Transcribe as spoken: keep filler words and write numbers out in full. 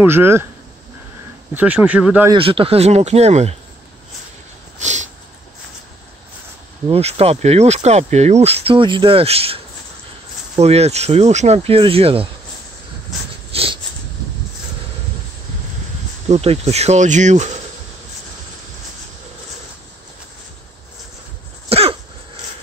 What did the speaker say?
Chmurzy i coś mi się wydaje, że trochę zmokniemy. Już kapie, już kapie, już czuć deszcz w powietrzu, już napierdziela. Tutaj ktoś chodził.